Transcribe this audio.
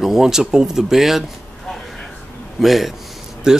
The ones up over the bed, man, this.